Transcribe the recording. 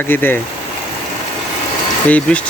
তাগিদে। এই বৃষ্টি।